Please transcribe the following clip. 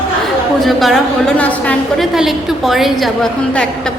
পুজো করা হলো না স্নান করে, তাহলে একটু পরেই যাব। এখন তো 1টা।